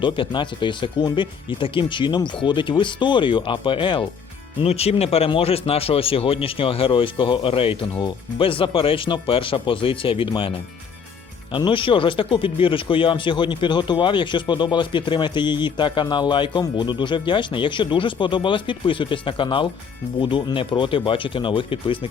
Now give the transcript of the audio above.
До 15-ї секунди і таким чином входить в історію АПЛ. Ну чим не переможець нашого сьогоднішнього геройського рейтингу? Беззаперечно, перша позиція від мене. Ну що ж, ось таку підбірочку я вам сьогодні підготував. Якщо сподобалось, підтримайте її та канал лайком, буду дуже вдячний. Якщо дуже сподобалось, підписуйтесь на канал, буду не проти бачити нових підписників.